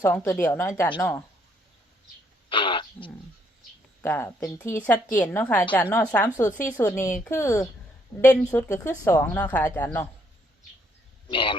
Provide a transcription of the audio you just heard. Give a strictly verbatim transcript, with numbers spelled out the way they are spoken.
สองตัวเดียวเนาะอาจารย์เนาะ อ่า อืม ก็เป็นที่ชัดเจนเนาะค่ะอาจารย์เนาะสามสูตรสี่สูตรนี่คือเด่นสุดก็คือสองเนาะค่ะอาจารย์เนาะ แม่น